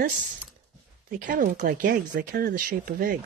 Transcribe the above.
They kind of look like eggs. They're kind of the shape of eggs.